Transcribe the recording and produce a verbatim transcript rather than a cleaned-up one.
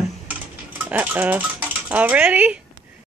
Uh-oh. Already?